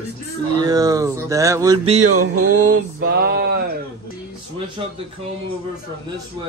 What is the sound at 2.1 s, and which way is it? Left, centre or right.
Music, right.